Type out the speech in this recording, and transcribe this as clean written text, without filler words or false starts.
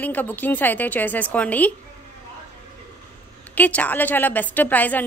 ఇంకా బుకింగ్స్ అయితే చేసేసుకోండి. ఓకే, చాలా చాలా బెస్ట్ ప్రైస్ అండి.